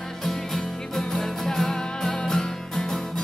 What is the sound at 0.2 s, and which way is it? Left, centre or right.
Music, centre.